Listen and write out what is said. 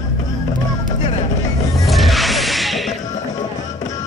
Gyere!